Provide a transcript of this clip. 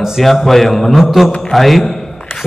Siapa yang menutup aib.